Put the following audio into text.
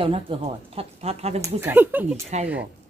那个吼，他都不想离开我。